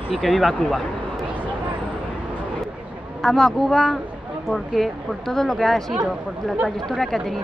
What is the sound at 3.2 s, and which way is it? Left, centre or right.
Speech, centre.